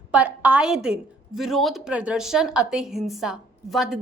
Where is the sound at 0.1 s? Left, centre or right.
Centre.